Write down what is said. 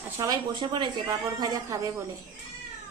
আর সবাই বসে পড়েছে পাঁপড় ভাজা খাবে বলে।